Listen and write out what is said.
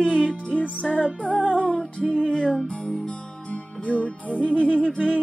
It is about Him. You give.